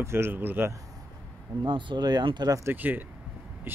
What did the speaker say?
Yapıyoruz burada. Ondan sonra yan taraftaki.